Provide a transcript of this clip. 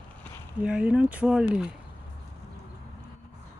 이 아이는 주얼리.